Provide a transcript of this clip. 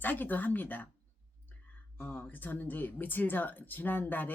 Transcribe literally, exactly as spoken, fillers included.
짜기도 합니다. 어, 그래서 저는 이제 며칠 전, 지난달에.